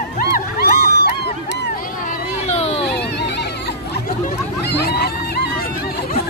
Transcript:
Lari loh.